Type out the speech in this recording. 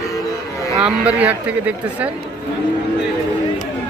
আমবাড়িহাট থেকে দেখতেছেন।